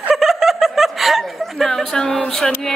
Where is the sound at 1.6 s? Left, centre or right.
Centre.